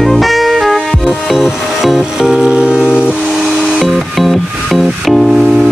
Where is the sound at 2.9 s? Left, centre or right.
Left.